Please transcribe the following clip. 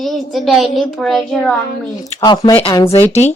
Release the daily pressure on me. Of my anxiety.